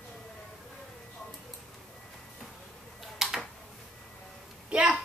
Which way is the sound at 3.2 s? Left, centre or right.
Centre.